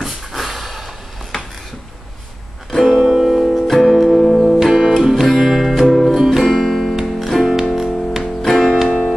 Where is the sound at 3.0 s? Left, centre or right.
Centre.